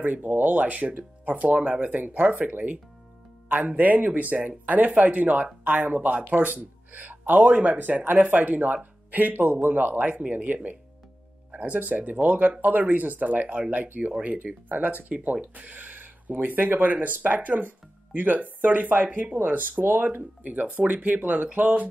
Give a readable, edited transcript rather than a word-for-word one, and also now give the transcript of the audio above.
Every ball, I should perform everything perfectly. And then you'll be saying, and if I do not, I am a bad person. Or you might be saying, and if I do not, people will not like me and hate me. And as I've said, they've all got other reasons to like you or hate you. And that's a key point. When we think about it in a spectrum, you got 35 people in a squad, you got 40 people in a club.